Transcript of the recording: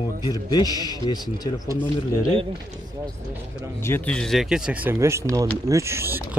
1.5. Ээсинин телефон номерлери 702 85 03.